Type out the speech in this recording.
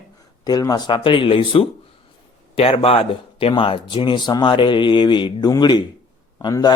તેલમાં સાતળી લઈશું. ત્યારબાદ તેમાં ઝીણી સમારેલી એવી ડુંગળી અંદાજ.